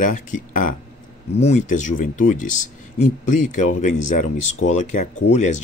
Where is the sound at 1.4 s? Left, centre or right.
Left.